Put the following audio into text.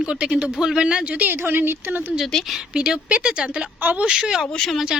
করতে কিন্তু ভুলবেন না। যদি এই ধরনের নিত্য নতুন যদি ভিডিও পেতে চান তাহলে অবশ্যই অবশ্যই আমার চ্যানেল।